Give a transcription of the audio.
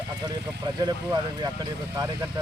అక్కడ యొక్క ప్రజలకు, అదే అక్కడ యొక్క కార్యకర్త.